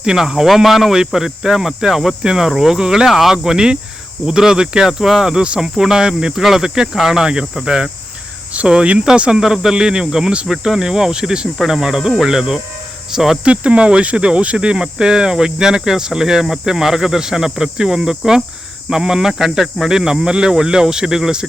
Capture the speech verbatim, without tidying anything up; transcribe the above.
ಅವತ್ತಿನ ಹವಾಮಾನ ವೈಪರೀತ್ಯ ಮತ್ತು ಅವತ್ತಿನ ರೋಗಗಳೇ ಆ ಗೊನಿ ಉದುರೋದಕ್ಕೆ ಅಥವಾ ಅದು ಸಂಪೂರ್ಣ ನಿಂತ್ಕೊಳ್ಳೋದಕ್ಕೆ ಕಾರಣ ಆಗಿರ್ತದೆ. ಸೊ ಇಂಥ ಸಂದರ್ಭದಲ್ಲಿ ನೀವು ಗಮನಿಸ್ಬಿಟ್ಟು ನೀವು ಔಷಧಿ ಸಿಂಪಡಣೆ ಮಾಡೋದು ಒಳ್ಳೆಯದು. ಸೊ ಅತ್ಯುತ್ತಮ ಔಷಧಿ ಔಷಧಿ ಮತ್ತು ವೈಜ್ಞಾನಿಕ ಸಲಹೆ ಮತ್ತು ಮಾರ್ಗದರ್ಶನ ಪ್ರತಿಯೊಂದಕ್ಕೂ ನಮ್ಮನ್ನು ಕಾಂಟ್ಯಾಕ್ಟ್ ಮಾಡಿ. ನಮ್ಮಲ್ಲೇ ಒಳ್ಳೆ ಔಷಧಿಗಳು ಸಿಗ್ತವೆ.